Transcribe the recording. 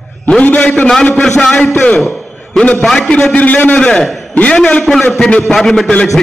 ಮುಗಿದೋಯ್ತು, 4 ವರ್ಷ ಆಯ್ತು. ಇನ್ನು ಬಾಕಿ ಇರೋ ದಿನಗಳೇನಿದೆ, ಏನ್ ಹೇಳ್ಕೊಂಡು ಹೋಗ್ತೀನಿ ನೀವು ಪಾರ್ಲಿಮೆಂಟ್ ಎಲೆಕ್ಷನ್?